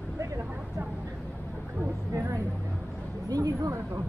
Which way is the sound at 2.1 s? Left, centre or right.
Right.